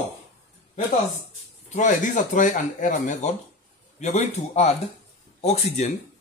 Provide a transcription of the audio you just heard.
Let us try. This is a try and error method. We are going to add oxygen.